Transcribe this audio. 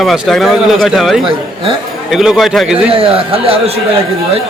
মাছ, ট্যাংরা মাছগুলো কয়টা ভাই? হ্যাঁ, এগুলো কয়টা কেজি? খালি 250 টাকা কেজি ভাই।